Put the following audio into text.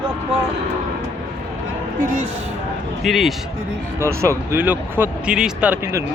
30। 30। 30। দর্শক, 2 লক্ষ 30 তার কিন্তু।